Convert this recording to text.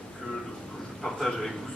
Que je partage avec vous.